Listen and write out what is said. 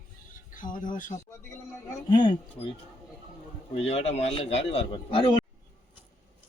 খাওয়া দাওয়া সব। হ্যাঁ। ওই জায়গাটা মারলে গাড়ি বার করতে। আরে।